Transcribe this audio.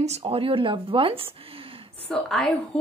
Or your loved ones. So I hope.